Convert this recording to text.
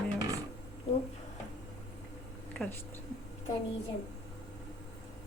Yavaş. Hop. Karıştır. Bir tane yiyeceğim.